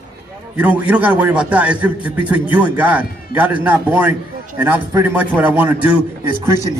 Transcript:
You don't got to worry about that. It's just between you and God. God is not boring, and that's pretty much what I want to do is Christian.